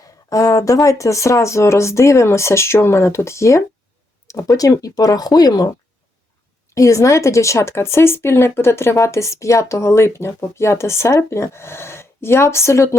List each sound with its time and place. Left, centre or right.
0.0 s speech: left
4.3 s speech: left
6.7 s speech: left